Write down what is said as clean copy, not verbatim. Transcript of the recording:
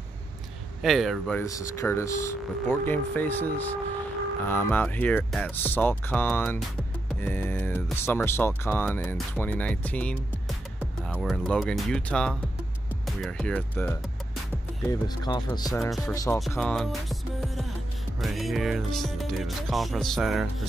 Hey everybody, this is Curtis with Board Game Faces. I'm out here at SaltCon, in the summer SaltCon in 2019. We're in Logan, Utah. We are here at the Davis Conference Center for SaltCon. Right here, this is the Davis Conference Center.